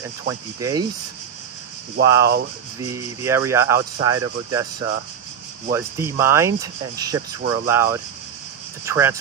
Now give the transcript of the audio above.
120 days, while the area outside of Odessa was demined and ships were allowed to